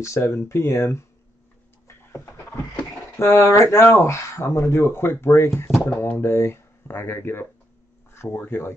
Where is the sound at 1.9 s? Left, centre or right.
Left.